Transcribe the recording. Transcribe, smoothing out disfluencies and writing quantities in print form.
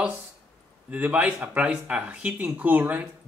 The device applies a heating current.